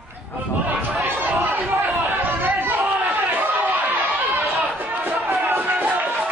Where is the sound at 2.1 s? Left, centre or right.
Right.